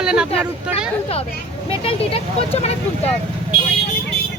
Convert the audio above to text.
আপনার উত্তরে? খুলতে হবে, মেটাল ডিটেক্ট করছে মানে খুলতে হবে।